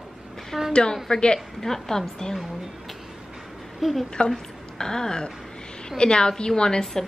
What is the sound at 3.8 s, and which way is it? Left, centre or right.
Speech, centre.